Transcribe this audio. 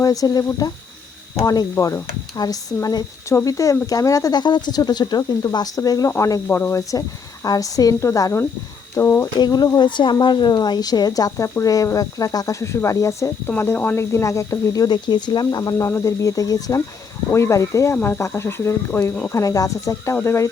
হয়েছে লেবুটা অনেক বড়। আর মানে ছবিতে ক্যামেরাতে দেখা যাচ্ছে ছোট ছোট, কিন্তু বাস্তবে এগুলো অনেক বড় হয়েছে। আর সেন্টও দারুণ। তো এগুলো হয়েছে আমার ইসে যাত্রাপুরে একটা কাকা শ্বশুর বাড়ি আছে। তোমাদের অনেক দিন আগে একটা ভিডিও দেখিয়েছিলাম, আমার ননদের বিয়েতে গিয়েছিলাম ওই বাড়িতে। আমার কাকা শ্বশুরের ওই ওখানে গাছ আছে একটা, ওদের বাড়িতে।